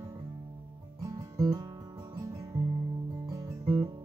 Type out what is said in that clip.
(no speech)